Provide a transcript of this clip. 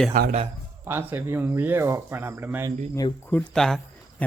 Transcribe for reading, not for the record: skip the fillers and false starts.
5:30 બી હું એવો પણ આપણે માંડવીને એવું ખૂટતા. ને.